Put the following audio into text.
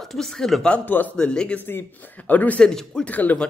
Du bist relevant, du hast eine Legacy, aber du bist ja nicht ultra relevant.